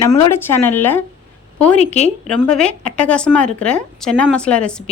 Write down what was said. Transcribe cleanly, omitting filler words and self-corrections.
நம்மளோட சேனலில் பூரிக்கு ரொம்பவே அட்டகாசமாக இருக்கிற சன்னா மசாலா ரெசிபி.